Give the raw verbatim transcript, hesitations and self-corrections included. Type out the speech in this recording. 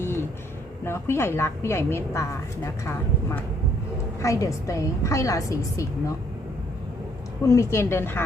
เนาะผู้ใหญ่รักผู้ใหญ่เมตตานะคะมา ไพ่ The Strength ไพ่ราศีสิงห์เนาะ คุณมีเกณฑ์เดินทาง